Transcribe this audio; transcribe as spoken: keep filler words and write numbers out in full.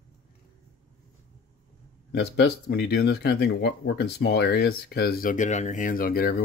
And that's best when you're doing this kind of thing to work in small areas, 'cause you'll get it on your hands, you'll get it everywhere.